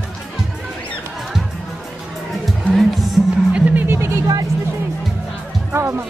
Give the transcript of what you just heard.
Ito may bibigay ko. Alis na siya eh. Oo, ma'am.